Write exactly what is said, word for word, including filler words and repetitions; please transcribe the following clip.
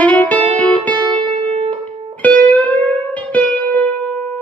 (no speech)